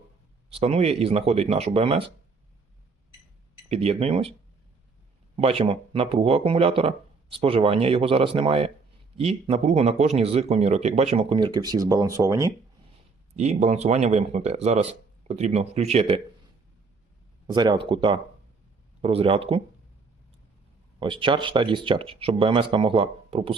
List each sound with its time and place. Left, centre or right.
0.5 s speech: right
3.7 s speech: right
5.4 s speech: right
13.3 s speech: right
17.4 s speech: centre
21.0 s speech: centre